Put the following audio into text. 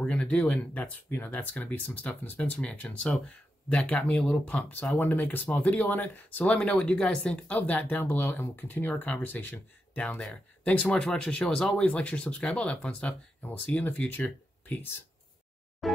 We're going to do, and that's, you know, that's going to be some stuff in the Spencer Mansion. So that got me a little pumped. So I wanted to make a small video on it. So let me know what you guys think of that down below, and we'll continue our conversation down there. Thanks so much for watching the show. As always, like, share, subscribe, all that fun stuff, and we'll see you in the future. Peace.